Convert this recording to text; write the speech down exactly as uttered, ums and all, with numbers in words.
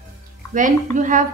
When you have